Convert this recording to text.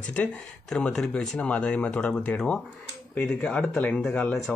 வச்சுட்டு திரும்ப திருப்பி வச்சு நம்ம அதே மாதிரி தொடர்பு தேடுவோம். இப்போ இதுக்கு அடுத்த லைன் இந்த காலில்.